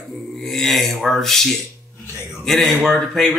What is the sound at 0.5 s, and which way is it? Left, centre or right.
Speech, centre.